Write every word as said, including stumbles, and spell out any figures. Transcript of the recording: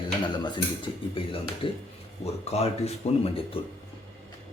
எல்லாம் நல்லா மசிஞ்சிச்சு. இப்போ இதில் வந்துட்டு ஒரு கால் டீஸ்பூன் மஞ்சத்தூள்.